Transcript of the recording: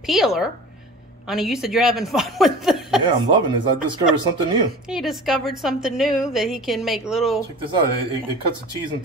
Peeler. Honey, you said you're having fun with this. Yeah, I'm loving this. I discovered something new. He discovered something new that he can make little... Check this out. It cuts the cheese.